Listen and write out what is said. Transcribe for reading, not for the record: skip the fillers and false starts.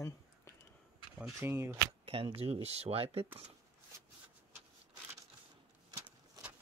One thing you can do is swipe it.